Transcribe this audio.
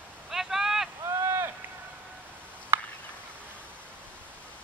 お願いします。